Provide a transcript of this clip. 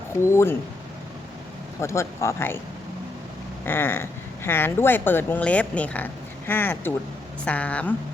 คูณ ขอโทษขออภัย หารด้วยเปิดวงเล็บนี่ค่ะ 5.3